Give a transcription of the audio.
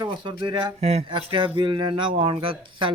বছর ধরে একটা বিল নেয় না, ওখানকার।